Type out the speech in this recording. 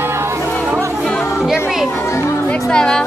Jeffrey, next time ah.